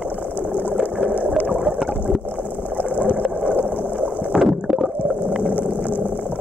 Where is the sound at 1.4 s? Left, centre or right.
Centre.